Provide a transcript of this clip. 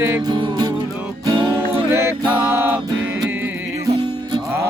গুলো কুরে খাবে।